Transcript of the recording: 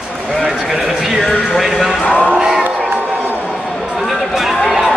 All right, it's going to appear right about another bite at the apple.